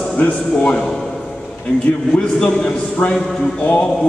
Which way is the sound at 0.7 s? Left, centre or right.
Centre.